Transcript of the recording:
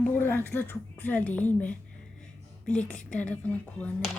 Bu arada arkadaşlar çok güzel değil mi? Bilekliklerde falan kullanırız.